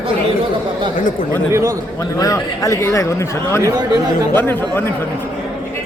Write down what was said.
ಒಂದು ನಿಮಿಷ, ಅಲ್ಲಿಗೆ ಇದಾಯ್ತು. ಒಂದು ನಿಮಿಷ, ಒಂದು ನಿಮಿಷ, ಒಂದು ನಿಮಿಷ, ಒಂದು ನಿಮಿಷ, ಒಂದು ನಿಮಿಷ.